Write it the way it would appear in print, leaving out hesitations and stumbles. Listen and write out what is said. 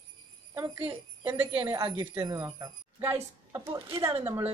നമുക്ക് എന്തൊക്കെയാണ് ആ ഗിഫ്റ്റ് എന്ന് നോക്കാം ഗൈസ്. അപ്പോൾ ഇതാണ് നമ്മൾ